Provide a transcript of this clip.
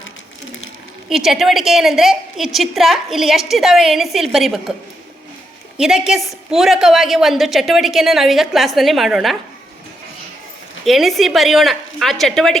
ಈ ಚಟುವಟಿಕೆ ಏನಂದರೆ, ಈ ಚಿತ್ರ ಇಲ್ಲಿ ಎಷ್ಟಿದಾವೆ ಎಣಿಸಿ ಇಲ್ಲಿ ಬರಿಬೇಕು. ಇದಕ್ಕೆ ಪೂರಕವಾಗಿ ಒಂದು ಚಟುವಟಿಕೆನ ನಾವೀಗ ಕ್ಲಾಸ್ನಲ್ಲಿ ಮಾಡೋಣ. ಎಣಿಸಿ ಬರೆಯೋಣ. ಆ ಚಟುವಟಿಕೆ.